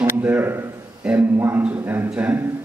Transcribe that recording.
From there, M1 to M10.